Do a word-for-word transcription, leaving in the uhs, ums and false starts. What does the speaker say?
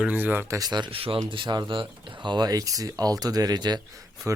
Gördüğünüz gibi arkadaşlar, şu an dışarıda hava eksi altı derece.